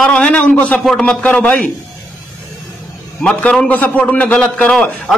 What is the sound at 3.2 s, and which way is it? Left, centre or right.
A man's voice, centre.